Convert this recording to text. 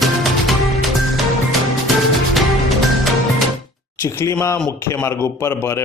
ચીખલીમાં મુખ્ય માર્ગ ઉપર ભારે.